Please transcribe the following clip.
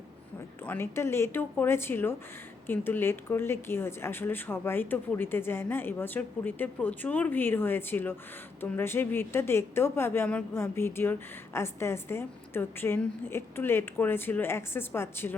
অনেকটা লেটও করেছিল, কিন্তু লেট করলে কি হয়েছে, আসলে সবাই তো পুরীতে যায় না। এবছর পুরীতে প্রচুর ভিড় হয়েছিল, তোমরা সেই ভিড়টা দেখতেও পাবে আমার ভিডিওর আস্তে আস্তে। তো ট্রেন একটু লেট করেছিল, অ্যাক্সেস পাচ্ছিল।